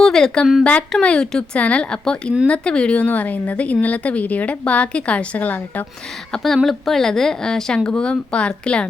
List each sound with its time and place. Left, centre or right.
0.0 s speech: centre; by 5.8 s left
6.3 s speech: centre